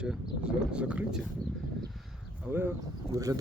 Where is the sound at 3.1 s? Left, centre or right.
Right.